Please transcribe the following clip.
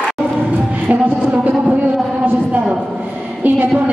Hemos hecho lo que hemos podido, las que hemos estado. Y me pone.